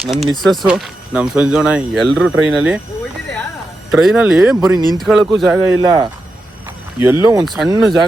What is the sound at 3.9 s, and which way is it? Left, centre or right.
Speech, centre.